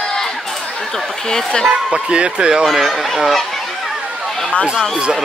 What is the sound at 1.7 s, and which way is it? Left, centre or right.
Speech, right.